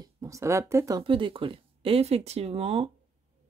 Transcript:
Bon, ça va peut-être un peu décoller. Et effectivement,